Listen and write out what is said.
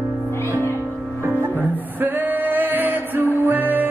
But it fades away.